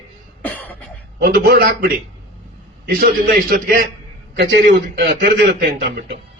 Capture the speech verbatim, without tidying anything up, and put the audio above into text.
ಒಂದು ಬೋರ್ಡ್ ಹಾಕ್ಬಿಡಿ, ಇಷ್ಟೊತ್ತಿಂದ ಇಷ್ಟೊತ್ತಿಗೆ ಕಚೇರಿ ಉದ್- ಆ, ತೆರೆದಿರುತ್ತೆ ಅಂತ ಅಂದ್ಬಿಟ್ಟು.